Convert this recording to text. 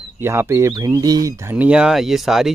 यहाँ पे ये भिंडी, धनिया, ये सारी।